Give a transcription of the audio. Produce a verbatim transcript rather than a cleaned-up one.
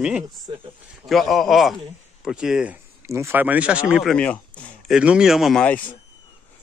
Mim? Que, ó, ó, ó, porque não faz mais nem sashimi pra mim, ó. Ele não me ama mais.